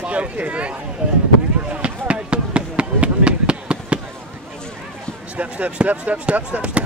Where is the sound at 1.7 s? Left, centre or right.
Right.